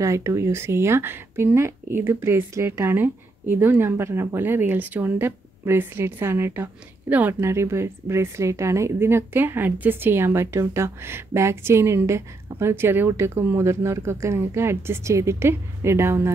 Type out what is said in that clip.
ആയിട്ട് യൂസ് ചെയ്യുക. പിന്നെ ഇത് ബ്രേസ്ലെറ്റാണ്. ഇതും ഞാൻ പറഞ്ഞ പോലെ റിയൽ സ്റ്റോണിന്റെ ബ്രേസ്ലെറ്റ്സ് ആണ് കേട്ടോ. ഇത് ഓർഡിനറി ബ്രേസ്ലെറ്റ് ആണ്. ഇതിനൊക്കെ അഡ്ജസ്റ്റ് ചെയ്യാൻ പറ്റും കേട്ടോ. ബാക്ക് ചെയിൻ ഉണ്ട്. അപ്പോൾ ചെറിയ കുട്ടികൾക്കും മുതിർന്നവർക്കൊക്കെ നിങ്ങൾക്ക് അഡ്ജസ്റ്റ് ചെയ്തിട്ട് ഇടാവുന്നതാണ്.